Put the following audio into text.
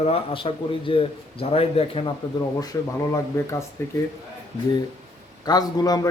আশা করি যে যারাই দেখেন আপনাদের অবশ্যই ভালো লাগবে কাছ থেকে যে কাজগুলো আমরা।